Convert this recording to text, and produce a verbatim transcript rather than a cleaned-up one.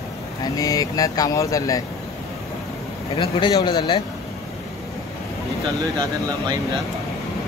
आणि एकनाथ कामावर चाललाय. एकनाथ कुठे जॉबला चाललाय? मी चाललोय दादरला, माहीमला.